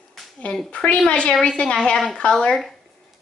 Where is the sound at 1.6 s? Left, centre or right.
Centre.